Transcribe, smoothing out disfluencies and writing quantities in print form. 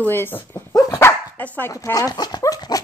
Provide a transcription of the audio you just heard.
Who is a psychopath.